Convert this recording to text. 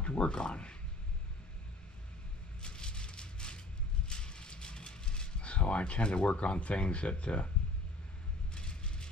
To work on. So I tend to work on things that